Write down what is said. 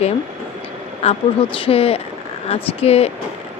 আপুর হচ্ছে আজকে।